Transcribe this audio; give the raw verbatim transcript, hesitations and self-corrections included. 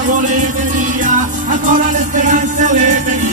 Volete via, ancora le speranze volete.